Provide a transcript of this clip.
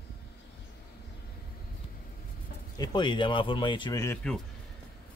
E poi gli diamo la forma che ci piace di più.